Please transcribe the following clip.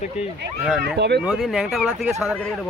হ্যাঁ, নদী ন্যাংটাখোলা থেকে সাঁতার কেটে কেটে।